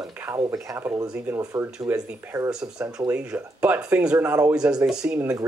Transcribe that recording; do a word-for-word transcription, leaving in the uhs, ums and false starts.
And Kabul, the capital, is even referred to as the Paris of Central Asia. But things are not always as they seem in the